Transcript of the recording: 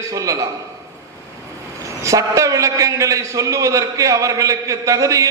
சொல்லலாம். சட்ட விளக்கங்களை சொல்லுவதற்கு அவர்களுக்கு தகுதி.